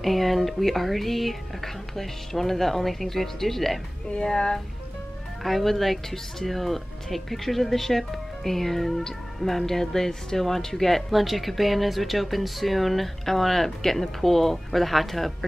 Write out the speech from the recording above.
And we already accomplished one of the only things we have to do today. Yeah. I would like to still take pictures of the ship, and Mom, Dad, Liz still want to get lunch at Cabanas, which opens soon. I want to get in the pool or the hot tub or